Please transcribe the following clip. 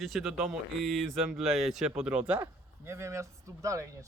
Idziecie do domu i zemdlejecie po drodze? Nie wiem, ja stóp dalej nie.